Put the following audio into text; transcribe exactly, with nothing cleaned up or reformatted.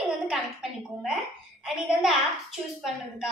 நீங்கள் வந்து கனெக்ட் பண்ணிக்கோங்க. அண்ட் இது வந்து ஆப்ஸ் சூஸ் பண்ணுறதுக்காக.